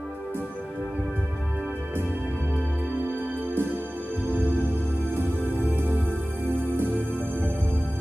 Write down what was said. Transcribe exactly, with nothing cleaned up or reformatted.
(no speech)